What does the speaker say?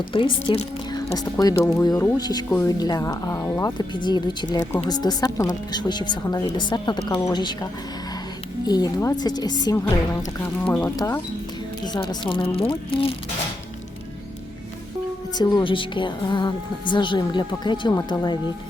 Золотисті, з такою довгою ручечкою для лати підійдуть, чи для якогось десерту, швидше всього навіть десертна така ложечка. І 27 гривень така милота. Зараз вони модні. Ці ложечки, зажим для пакетів металеві.